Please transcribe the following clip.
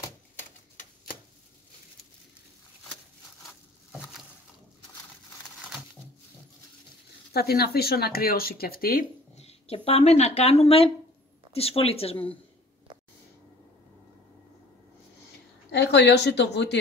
Θα την αφήσω να κρυώσει και αυτή και πάμε να κάνουμε τις φωλίτσες μου. Έχω λιώσει το βούτυρο.